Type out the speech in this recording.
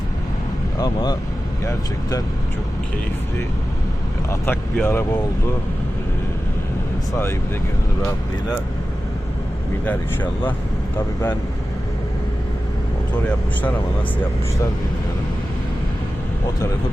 Ama gerçekten çok keyifli, atak bir araba oldu. Sahibi de gönül rahatlığıyla biner inşallah. Tabii ben motor yapmışlar ama nasıl yapmışlar bilmiyorum. O tarafı.